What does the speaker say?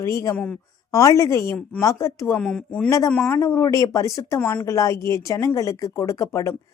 ரீகமும் ஆளுகையும் மகத்துவமும் உன்னதமானவருடைய பரிசுத்தவான்களாகிய ஜனங்களுக்கு கொடுக்கப்படும்.